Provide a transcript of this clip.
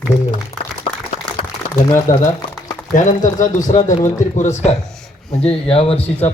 धन्यवाद. धन्यवाद दादा. यानंतरचा दुसरा धन्वंतरी पुरस्कार म्हणजे या वर्षीचा.